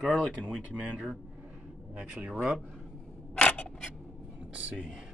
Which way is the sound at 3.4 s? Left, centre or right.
Left.